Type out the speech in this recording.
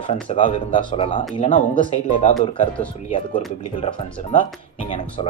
Reference ஏதாவது இருந்தால் சொல்லலாம். இல்லைனா உங்கள் சைடில் ஏதாவது ஒரு கருத்தை சொல்லி அதுக்கு ஒரு பிப்ளிக்கல் ரெஃபரன்ஸ் இருந்தால் நீங்கள் எனக்கு சொல்லலாம்.